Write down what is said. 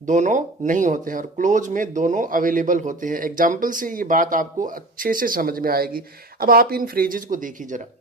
दोनों नहीं होते हैं और क्लोज में दोनों अवेलेबल होते हैं। एग्जाम्पल से ये बात आपको अच्छे से समझ में आएगी। अब आप इन फ्रेजेज को देखिए जरा।